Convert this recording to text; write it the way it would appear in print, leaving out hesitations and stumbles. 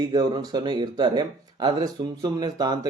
Governors ಅನ್ನು ಇರ್ತಾರೆ. ಆದ್ರೆ ಸುಮ್ಮನೆ ತಾಂತ.